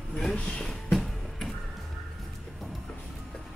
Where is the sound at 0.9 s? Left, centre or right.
Centre.